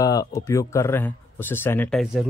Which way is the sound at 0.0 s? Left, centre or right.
Centre.